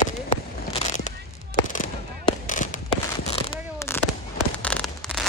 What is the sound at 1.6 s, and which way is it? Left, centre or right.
Firecracker, left.